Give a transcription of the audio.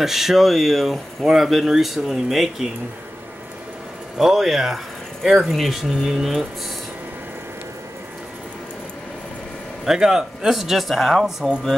To show you what I've been recently making. Oh yeah, air conditioning units. This is just a household